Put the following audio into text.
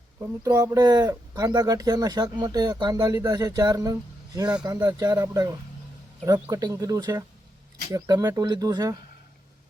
તો મિત્રો, આપણે કાંદા ગાંઠિયાના શાક માટે કાંદા લીધા છે 4 નંગ, ઝીણા કાંદા 4 આપણે રફ કટિંગ કર્યું છે. એક ટમેટું લીધું છે.